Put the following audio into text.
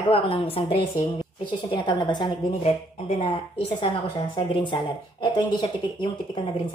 Gagawa ko ng isang dressing, which is yung tinatawag na balsamic vinaigrette, and then isasama ko siya sa green salad. Ito, hindi siya yung typical na green